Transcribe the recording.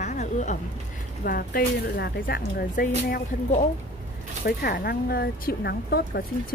Là ưa ẩm và cây là cái dạng dây leo thân gỗ với khả năng chịu nắng tốt và sinh trưởng.